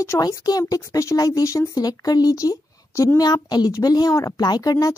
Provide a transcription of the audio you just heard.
Choice के MTech specialisation select कर लीजिए जिनमें आप एलिजिबल हैं और अप्लाई करना।